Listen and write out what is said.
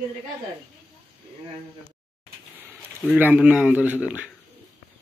अलिक राम्रो नआउँदो रहेछ त्यसलाई।